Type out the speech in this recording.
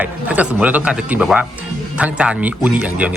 ถ้าเกิดสมมติเราต้องการจะกินแบบว่าทั้งจานมีอูนิอย่างเดียวเนี่ย